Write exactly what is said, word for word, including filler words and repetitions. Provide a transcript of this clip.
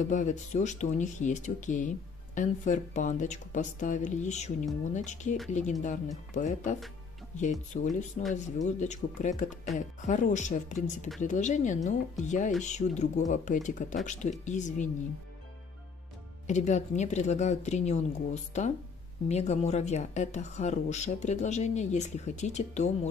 Добавят все, что у них есть. Окей. Энфер пандочку поставили, еще неоночки, легендарных пэтов, яйцо лесное, звездочку, Cracked Egg. Хорошее, в принципе, предложение, но я ищу другого пэтика, так что извини. Ребят, мне предлагают три неон госта, мега муравья. Это хорошее предложение, если хотите, то можете.